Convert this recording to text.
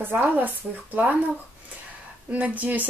Рассказала о своих планах. Надеюсь,